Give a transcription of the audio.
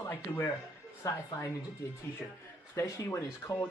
I like to wear Sci-Fi Ninja Theory t-shirt, especially when it's cold.